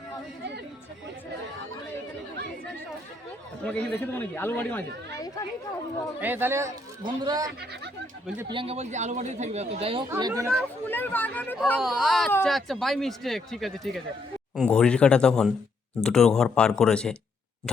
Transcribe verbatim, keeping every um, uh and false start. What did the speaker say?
তোমাকে এখানে রেখে দেবো নাকি আলু বাড়ি মাঝে? এই তাহলে বন্ধুরা বলছে, প্রিয়াঙ্কা বলছে আলু বাড়ি থাকবে, তো যাই হোক এর জন্য। ফুলের বাগানে। ও আচ্ছা আচ্ছা, বাই মিস্টেক, ঠিক আছে ঠিক আছে। ঘড়ির কাঁটা তখন দুটোর ঘর পার করেছে।